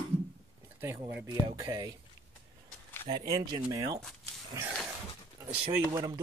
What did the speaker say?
I think we're going to be okay. That engine mount, I'll show you what I'm doing.